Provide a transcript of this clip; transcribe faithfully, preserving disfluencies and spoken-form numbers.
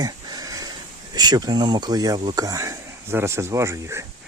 Щоб не намокли яблука. Зараз я зважу їх.